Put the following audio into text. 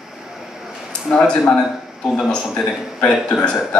No ensimmäinen tuntemus on tietenkin pettymys, että